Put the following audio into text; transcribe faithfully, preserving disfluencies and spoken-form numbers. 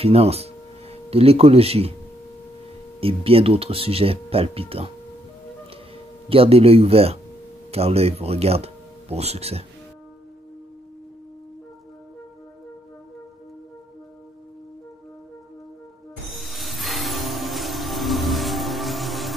Finances, de l'écologie et bien d'autres sujets palpitants. Gardez l'œil ouvert, car l'œil vous regarde. Bon succès.